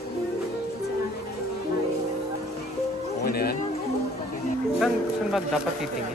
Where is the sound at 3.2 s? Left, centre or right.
Left.